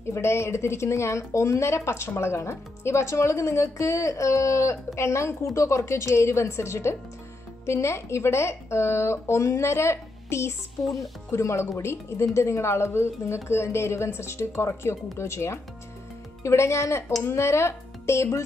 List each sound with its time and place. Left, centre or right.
0.1 s speech: left
10.8 s speech: centre
11.3 s speech: left